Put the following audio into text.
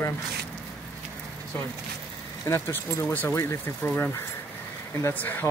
Sorry. And after school there was a weightlifting program, and that's how